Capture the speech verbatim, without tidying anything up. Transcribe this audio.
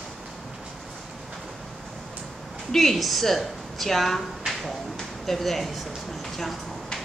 绿色加红，对不对？嗯，加红。